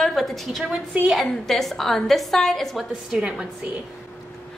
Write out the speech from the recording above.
What the teacher would see, and this on this side is what the student would see.